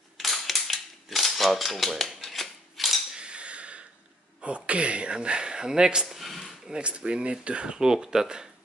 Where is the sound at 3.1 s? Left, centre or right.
Right.